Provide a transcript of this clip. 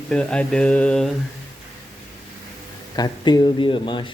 Kita ada katil dia, Masya.